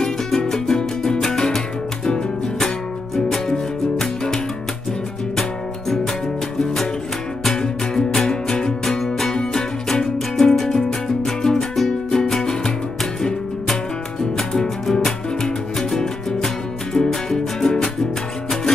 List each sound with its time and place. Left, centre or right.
0.0 s music: centre
7.5 s music: centre
9.3 s music: centre
14.3 s music: centre